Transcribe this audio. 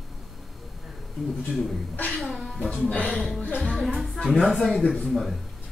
좀 더 구체적으로 얘기해봐. 맞춘 거야. 정의 한 쌍. 정의 한 쌍인데 무슨 말이야?